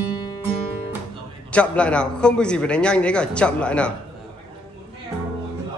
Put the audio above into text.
Chậm lại nào, không có gì phải đánh nhanh đấy cả, chậm lại nào.